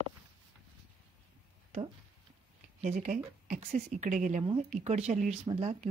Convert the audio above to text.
तर हे जे काही ॲक्सिस इकडे गेल्यामुळे इकडच्या लीड्समधला.